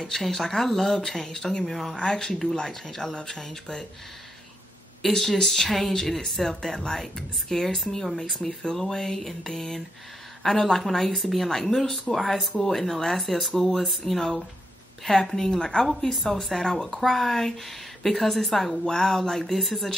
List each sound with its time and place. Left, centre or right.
0.0 s speech: centre
1.7 s speech: centre
2.0 s speech: left
5.0 s speech: centre
12.1 s speech: centre
18.9 s speech: centre